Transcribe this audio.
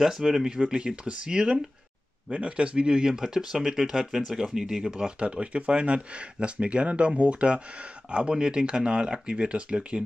Das würde mich wirklich interessieren. Wenn euch das Video hier ein paar Tipps vermittelt hat, wenn es euch auf eine Idee gebracht hat, euch gefallen hat, lasst mir gerne einen Daumen hoch da, abonniert den Kanal, aktiviert das Glöckchen.